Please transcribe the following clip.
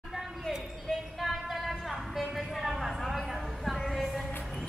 También le encanta la champeta y se la pasa bailando champeta.